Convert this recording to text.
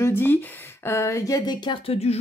Jeudi. Il y a des cartes du jour.